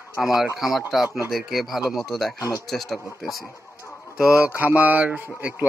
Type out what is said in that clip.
আমার খামারটা আপনাদেরকে ভালো মতো দেখানোর চেষ্টা করতেছি। তো খামার একটু।